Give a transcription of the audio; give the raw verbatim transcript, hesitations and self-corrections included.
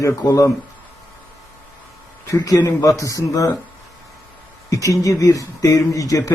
Olan Türkiye'nin batısında ikinci bir devrimci cephe.